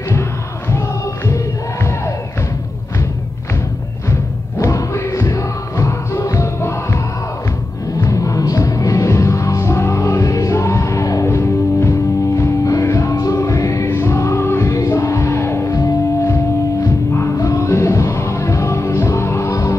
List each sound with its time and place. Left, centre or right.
0.7 s music: left
4.6 s music: left
8.1 s music: left